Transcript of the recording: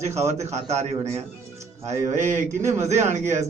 خاور تے خط آ رہے ہونے آ۔ ہائے اوئے، کنے مزے آن گے ایس۔